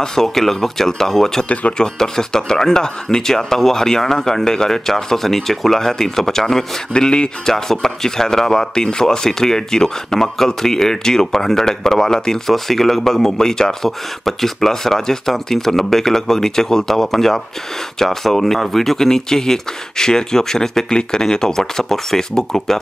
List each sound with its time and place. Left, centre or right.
0.0 s speech: centre
6.9 s speech: left